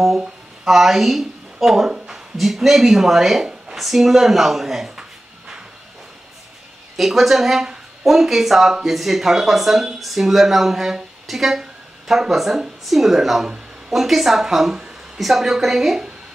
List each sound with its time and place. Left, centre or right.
0.7 s speech: centre
1.9 s a sound: centre
2.3 s speech: centre
7.0 s speech: centre